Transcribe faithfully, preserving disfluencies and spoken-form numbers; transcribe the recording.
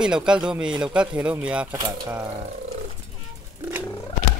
Local do mi local thelo mi a khata kha.